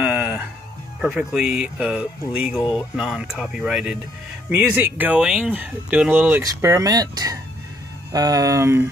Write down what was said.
Perfectly legal, non-copyrighted music going. Doing a little experiment.